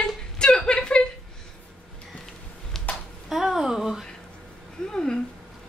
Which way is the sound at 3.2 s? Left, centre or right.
Centre.